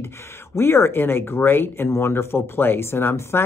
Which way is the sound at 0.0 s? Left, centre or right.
Left.